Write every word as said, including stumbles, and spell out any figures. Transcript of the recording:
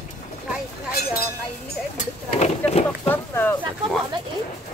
ថ្ងៃថ្ងៃថ្ងៃនេះអីមនុស្សច្រើន ចុះស្តុកសិន ស្លាប់គាត់មកមិនអី។